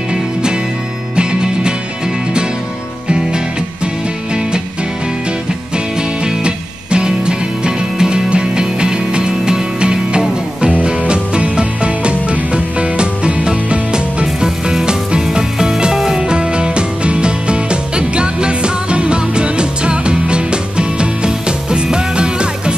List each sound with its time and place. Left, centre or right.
0.1 s music: right
3.1 s music: right
5.9 s music: right
14.2 s music: centre